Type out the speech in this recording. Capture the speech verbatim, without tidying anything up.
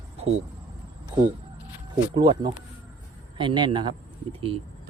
ผูก ผูก ผูกลวดเนาะ ให้แน่นนะครับ วิธี